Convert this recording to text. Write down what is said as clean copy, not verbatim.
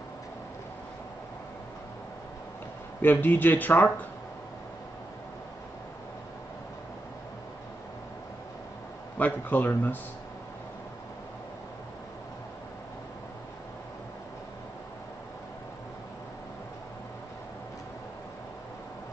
We have DJ Chark. I like the color in this.